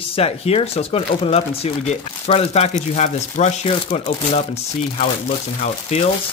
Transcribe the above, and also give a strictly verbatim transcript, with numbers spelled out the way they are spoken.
Set here. So let's go and open it up and see what we get. So right out of this package, you have this brush here. Let's go and open it up and see how it looks and how it feels.